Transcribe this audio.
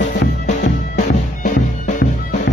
(no speech)